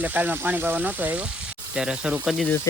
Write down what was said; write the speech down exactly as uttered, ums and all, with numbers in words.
એટલે કાલમાં પાણી પાવા નહોતો આવ્યો, ત્યારે શરૂ કરી દીધું છે.